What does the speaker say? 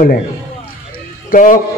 Boleh. To.